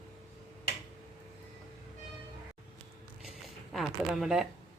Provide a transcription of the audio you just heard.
അപ്പോൾ നമ്മുടെ